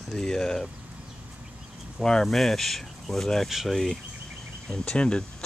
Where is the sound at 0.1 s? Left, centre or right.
Centre.